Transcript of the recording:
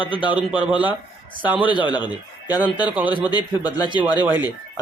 दारुण पराभवाला सामोरे जावे लागले. त्यानंतर काँग्रेसमध्ये बदलाचे वारे वाहिले.